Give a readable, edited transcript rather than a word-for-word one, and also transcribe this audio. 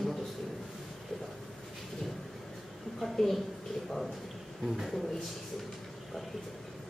戻してみるとか、勝手に切り替わるので、これは意識せず使っていただけ。